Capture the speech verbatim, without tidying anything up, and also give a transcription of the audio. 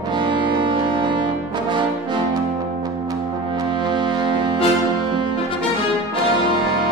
(no speech)